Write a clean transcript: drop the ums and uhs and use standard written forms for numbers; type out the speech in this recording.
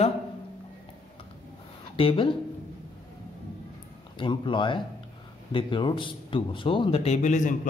Table employee reports to. So the table is employee.